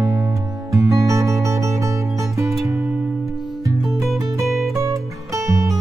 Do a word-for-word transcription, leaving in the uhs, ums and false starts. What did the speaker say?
(no speech)